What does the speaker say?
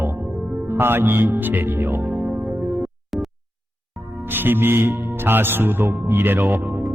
하이체리요. 치미 자수독 이래로.